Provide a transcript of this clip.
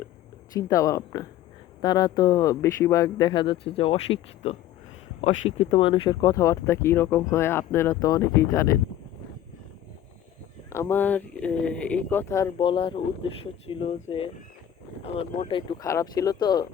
চিন্তা ভাবনা। তারা তো বেশিরভাগ দেখা যাচ্ছে যে অশিক্ষিত। অশিক্ষিত মানুষের কথাবার্তা কীরকম হয় আপনারা তো অনেকেই জানেন। আমার এই কথার বলার উদ্দেশ্য ছিল যে আমার মনটা একটু খারাপ ছিল তো।